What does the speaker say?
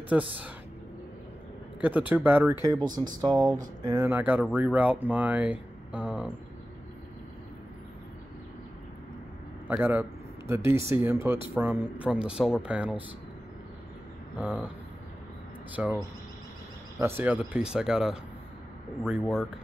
Get the two battery cables installed, and I got to reroute my the DC inputs from the solar panels. So that's the other piece I got to rework.